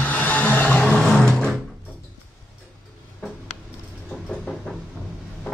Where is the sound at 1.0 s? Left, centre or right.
Centre.